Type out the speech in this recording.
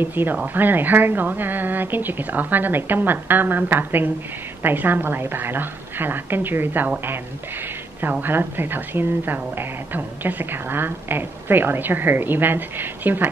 知道我翻咗嚟香港啊，跟住其實我翻咗嚟今日啱啱踏正第三個禮拜咯，係啦，跟住就係咯，就頭先就同 Jessica 啦，即係我哋出去 event 先發。